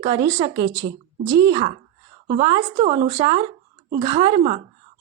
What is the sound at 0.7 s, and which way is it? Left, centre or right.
A woman's voice, centre.